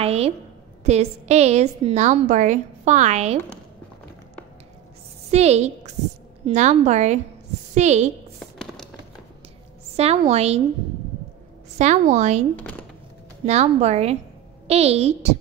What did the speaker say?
5. This is number 5. 6, number 6. 7, 7, number 8.